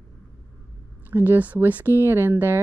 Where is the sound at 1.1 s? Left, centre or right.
Right.